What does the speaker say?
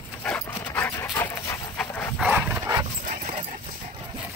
(no speech)